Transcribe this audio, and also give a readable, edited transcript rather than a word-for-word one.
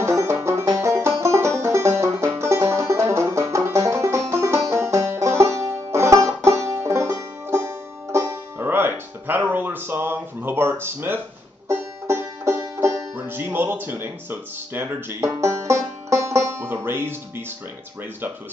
All right, the Patteroller song from Hobart Smith. We're in G modal tuning, so it's standard G with a raised B string. It's raised up to a